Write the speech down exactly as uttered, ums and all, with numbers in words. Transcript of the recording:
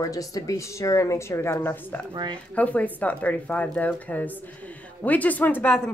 Just to be sure and make sure we got enough stuff. Right. Hopefully it's not thirty-five though, because we just went to Bath and